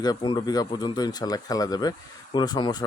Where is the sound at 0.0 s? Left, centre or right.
Centre.